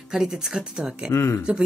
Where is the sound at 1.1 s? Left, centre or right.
Left.